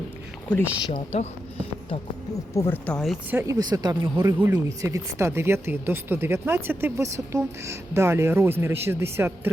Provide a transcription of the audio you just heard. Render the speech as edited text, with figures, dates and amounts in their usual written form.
Коліщатах. Так, повертається, і висота в нього регулюється від 109 до 119 в висоту. Далі розміри 63.